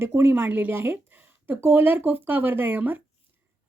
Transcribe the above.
कोणी मांडलेली आहे? तर कोहलर, कोफका, वर्दायमर.